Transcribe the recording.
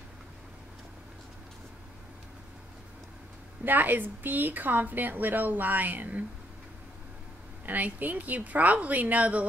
That is Be Confident Little Lion. And I think you probably know the